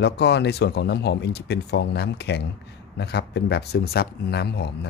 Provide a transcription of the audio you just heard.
แล้วก็ในส่วนของน้ำหอมเองจะเป็นฟองน้ำแข็งนะครับ เป็นแบบซึมซับน้ำหอมนะ